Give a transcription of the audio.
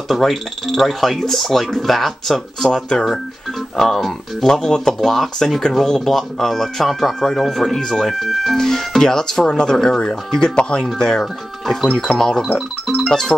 At the right heights, like that, so that they're level with the blocks, then you can roll the Chomp Rock right over it easily. Yeah, that's for another area. You get behind there when you come out of it. That's for